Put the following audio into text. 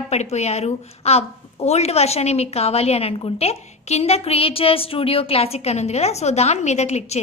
పడిపోయారు, ఆ old version మీకు కావాలి అని అనుకుంటే కింద creator studio classic అని ఉంది కదా, సో దాని మీద క్లిక్.